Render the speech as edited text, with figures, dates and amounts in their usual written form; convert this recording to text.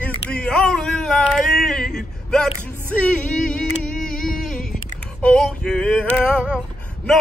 Is the only light that you see. Oh yeah. No.